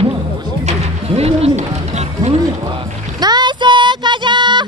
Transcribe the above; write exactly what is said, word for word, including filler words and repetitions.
나이스 가자.